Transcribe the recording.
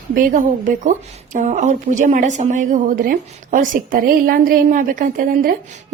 ಬೇಗ ಹೋಗಬೇಕು. ಅವ್ರು ಪೂಜೆ ಮಾಡೋ ಸಮಯಕ್ಕೆ ಹೋದರೆ ಅವ್ರು ಸಿಗ್ತಾರೆ. ಇಲ್ಲಾಂದರೆ ಏನು ಮಾಡ್ಬೇಕಂತಂದರೆ.